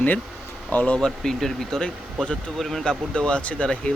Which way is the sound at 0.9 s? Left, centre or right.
Centre.